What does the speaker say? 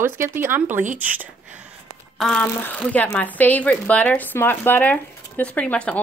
Always get the unbleached. We got my favorite butter, Smart Butter. This is pretty much the only